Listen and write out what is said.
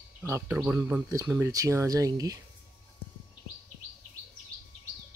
After 1 month इसमें मिर्चियाँ आ जाएंगी।